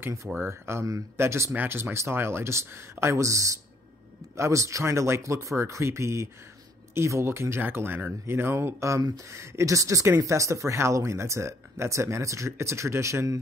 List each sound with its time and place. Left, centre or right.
0.0 s speech: right